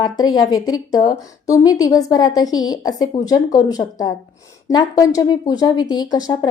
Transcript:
मात्र या व्यतिरिक्त तुम्ही दिवसभरातही असे पूजन करू शकतात. नागपंचमी पूजा विधी कशा